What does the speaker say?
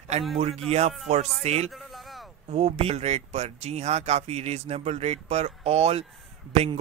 And मुर्गियां for sale, वो भी रेट पर। जी हाँ, काफ़ी रीजनेबल रेट पर ऑल।